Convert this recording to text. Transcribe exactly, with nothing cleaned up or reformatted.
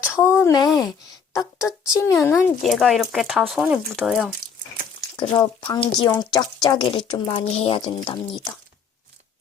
처음에 딱 뜯치면은 얘가 이렇게 다 손에 묻어요. 그래서 방지용 짝짝이를 좀 많이 해야 된답니다.